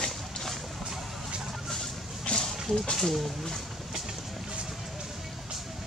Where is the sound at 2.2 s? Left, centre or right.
Left.